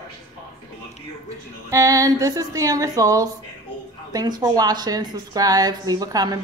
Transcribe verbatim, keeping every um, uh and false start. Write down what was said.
And this is the end results. Thanks for watching. Subscribe, leave a comment.